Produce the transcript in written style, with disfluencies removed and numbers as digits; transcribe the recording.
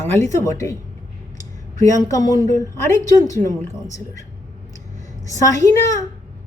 বাঙালি তো বটেই। প্রিয়াঙ্কা মণ্ডল আরেকজন তৃণমূল কাউন্সিলর। সাহিনা।